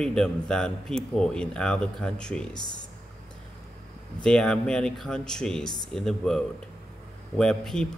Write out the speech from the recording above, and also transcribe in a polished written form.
Freedom than people in other countries. There are many countries in the world where people.